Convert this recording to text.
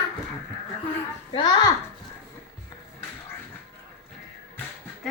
Bra!